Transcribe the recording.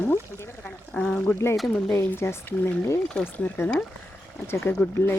గుడ్లు అయితే ముందే ఏం చేస్తుందండి, చూస్తున్నారు కదా. చక్కగా గుడ్లు.